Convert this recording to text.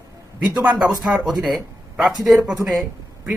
বিদ্যমান ব্যবস্থার অধীনে প্রার্থীদের প্রথমে।